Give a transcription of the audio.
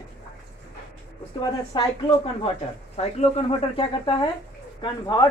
उसके बाद है cyclo converter. Cyclo converter क्या करता है? कन्वर्ट।